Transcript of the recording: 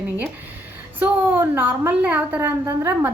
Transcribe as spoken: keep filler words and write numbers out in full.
ನಿಮಗೆ. So normal ಯಾವ ಥರ ಅಂತಂದ್ರೆ.